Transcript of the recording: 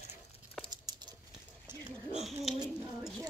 You're a good boy, Mojo.